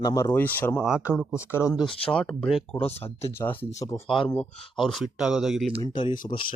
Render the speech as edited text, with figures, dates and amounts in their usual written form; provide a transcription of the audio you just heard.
ನಮ್ಮ ರೋಹಿತ್ ಶರ್ಮಾ. ಆ ಕಾರಣಕ್ಕೋಸ್ಕರ ಒಂದು ಶಾರ್ಟ್ ಬ್ರೇಕ್ ಕೊಡೋ ಸಾಧ್ಯತೆ ಜಾಸ್ತಿ ಇದೆ. ಸ್ವಲ್ಪ ಫಾರ್ಮು ಅವ್ರು ಫಿಟ್ ಆಗೋದಾಗಿರಲಿ, ಮೆಂಟಲಿ ಸ್ವಲ್ಪ.